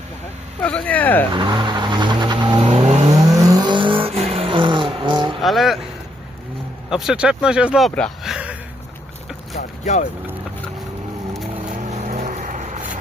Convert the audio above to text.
Może nie. Ale no przyczepność jest dobra. Tak, widziałem.